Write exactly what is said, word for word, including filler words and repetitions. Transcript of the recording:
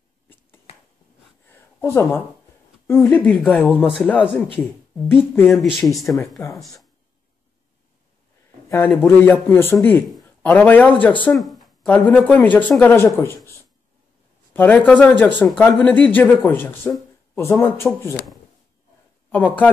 Bitti. O zaman öyle bir gaye olması lazım ki bitmeyen bir şey istemek lazım. Yani burayı yapmıyorsun değil. Arabayı alacaksın, kalbine koymayacaksın, garaja koyacaksın. Parayı kazanacaksın, kalbine değil cebe koyacaksın. O zaman çok güzel. Ama kalp